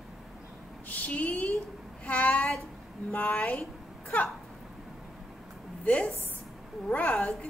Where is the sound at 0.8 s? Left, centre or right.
Left.